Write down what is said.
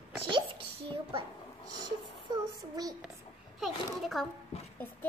She's cute, but she's so sweet. Hey, give me the comb. Is